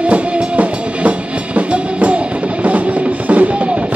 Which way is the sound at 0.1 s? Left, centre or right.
Right.